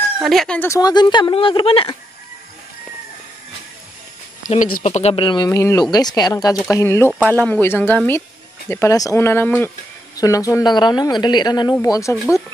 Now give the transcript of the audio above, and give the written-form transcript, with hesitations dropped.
Madiha kan sa sungagan ka, manungag ba na? Lamit just Papa Gabriel mo mahinlo guys, kay arang kadyo kahinlo, pala mo isang gamit. Di para sa una namang sundang-sundang raw namang dali ra nanubo ag sagbot.